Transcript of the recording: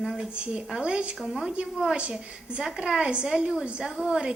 На лиці, а личко, мов дівоче, за край, за люд, за гори.